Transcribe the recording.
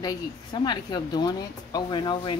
Somebody kept doing it over and over, and